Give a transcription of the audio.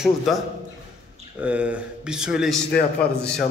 Şurada bir söyleşi de yaparız inşallah.